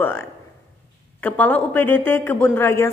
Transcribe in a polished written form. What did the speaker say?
Kepala UPDT Kebun Raya.